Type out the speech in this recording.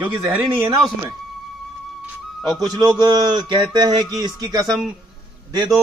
क्योंकि जहर ही नहीं है ना उसमें। और कुछ लोग कहते हैं कि इसकी कसम दे दो।